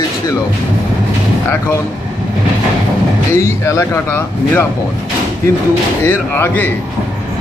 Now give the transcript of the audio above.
ছিল। এখন এই এলাকাটা নিরাপদ, কিন্তু এর আগে।